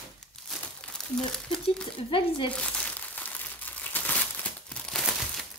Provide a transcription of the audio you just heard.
Une petite valisette.